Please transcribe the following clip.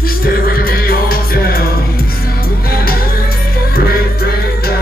Steady bringing me on down. Break, break down.